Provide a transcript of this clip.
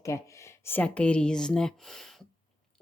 Всяке різне.